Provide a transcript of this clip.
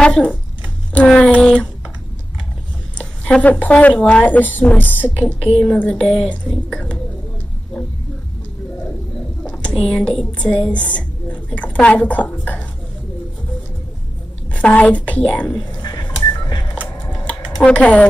I haven't played a lot. This is my second game of the day, I think. And it is like 5 o'clock. 5 p.m. Okay,